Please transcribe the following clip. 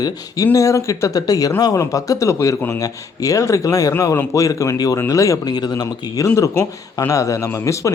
இந்நேரம் கிட்டத்தட்ட எர்ணாகுளம் பக்கத்தில் போயிருக்கணுங்க. 7:30க்கெல்லாம் எர்ணாகுளம் போயிருக்க வேண்டிய ஒரு நிலை அப்படிங்கிறது நமக்கு இருந்திருக்கும். ஆனால் அதை நம்ம மிஸ் பண்ணி.